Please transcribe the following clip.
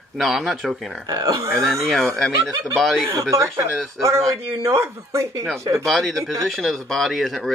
No, I'm not choking her. Oh. And then, you know, I mean, it's the body, the position is not, Or would you normally be No, the body, the position of the body isn't